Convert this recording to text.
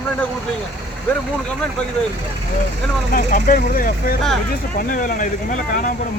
கம்ப்ளைண்ட்டாக கொடுப்பீங்க. வெறும் 3 கம்ப்ளைண்ட் பதிவாயிருக்கு. என்ன பண்ண முடியும்? கம்ப்ளைண்ட் கொடுத்து எஃப்ஐஆர் ரெஜிஸ்டர் பண்ணவே இல்லை. இதுக்கு மேலே காணாம போன.